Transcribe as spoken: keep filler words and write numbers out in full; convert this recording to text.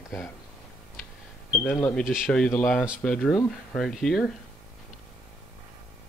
That. And then let me just show you the last bedroom right here.